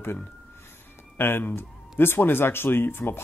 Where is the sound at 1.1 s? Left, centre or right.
Left.